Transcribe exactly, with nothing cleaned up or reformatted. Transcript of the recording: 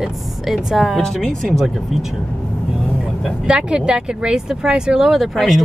It's, it's uh. Which to me seems like a feature, you know, like that. That cool. could that could raise the price or lower the price. I mean,